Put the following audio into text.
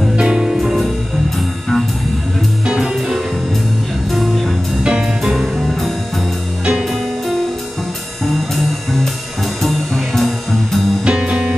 (no speech)